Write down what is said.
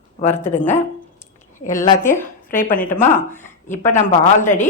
வறுத்துடுங்க. எல்லாத்தையும் ஃப்ரை பண்ணிட்டோமா? இப்போ நம்ம ஆல்ரெடி